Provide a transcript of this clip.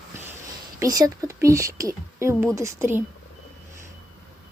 50 подписчиків, і буде стрім.